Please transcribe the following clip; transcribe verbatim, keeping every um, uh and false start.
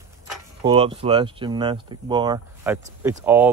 Pull up slash gymnastic bar. It's, it's all.